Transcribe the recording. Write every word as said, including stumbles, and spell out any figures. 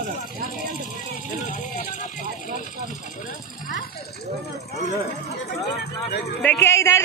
देखिए इधर।